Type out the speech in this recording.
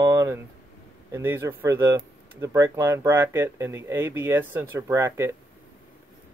On, and these are for the brake line bracket and the ABS sensor bracket.